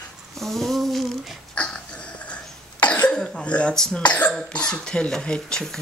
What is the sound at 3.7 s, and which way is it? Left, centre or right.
Speech, centre.